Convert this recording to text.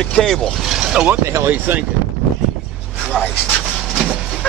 Cable. I don't know what the hell he's thinking. Christ.